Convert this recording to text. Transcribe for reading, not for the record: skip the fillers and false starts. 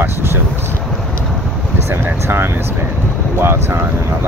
Watch the shows. Just having that time it's been a wild time in my life.